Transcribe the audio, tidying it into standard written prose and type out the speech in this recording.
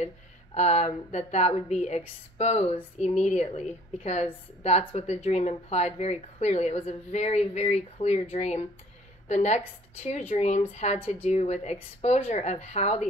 That would be exposed immediately, because that's what the dream implied very clearly. It was a very, very clear dream. The next two dreams had to do with exposure of how the